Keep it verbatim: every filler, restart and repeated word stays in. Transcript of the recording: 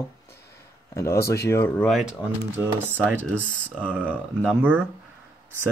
And also here right on the side is a number.